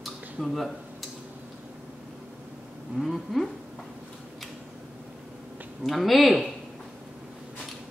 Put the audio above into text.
So good. Yummy.